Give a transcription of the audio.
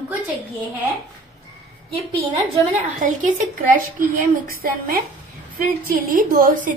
हमको चाहिए है ये पीनट जो मैंने हल्के से क्रश की है मिक्सर में, फिर चिली 2 से।